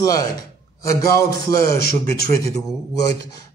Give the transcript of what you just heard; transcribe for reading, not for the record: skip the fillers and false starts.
Flag. A gout flare should be treated with